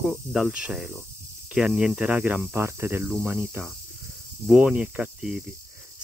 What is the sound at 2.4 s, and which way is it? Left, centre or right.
Cricket, right.